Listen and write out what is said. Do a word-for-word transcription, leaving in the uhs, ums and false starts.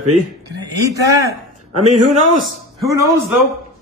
Can I eat that? I mean, who knows? Who knows, though?